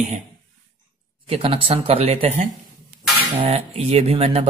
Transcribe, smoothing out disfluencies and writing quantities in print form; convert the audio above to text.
हैं। इसके कनेक्शन कर लेते हैं। ये भी मैंने।